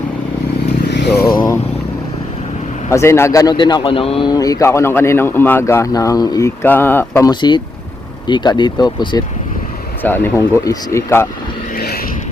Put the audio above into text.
So, kasi nagano din ako ng ika ko ng kaninang umaga ng ika pamusit. Ika dito, pusit. Sa Nihongo is ika.